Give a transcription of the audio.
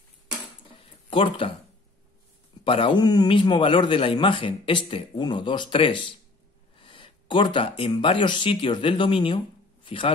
Corta para un mismo valor de la imagen, este 1, 2, 3, corta en varios sitios del dominio, fijaros.